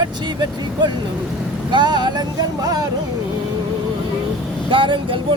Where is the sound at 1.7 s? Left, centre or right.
Right.